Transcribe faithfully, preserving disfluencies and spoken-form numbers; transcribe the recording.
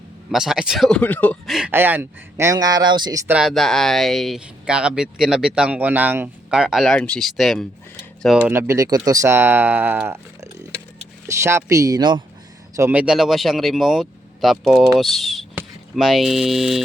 Masakit sa ulo. Ayan, ngayong araw si Estrada ay kakabit, kinabitan ko ng car alarm system. So nabili ko to sa Shopee, no? So may dalawa siyang remote, tapos may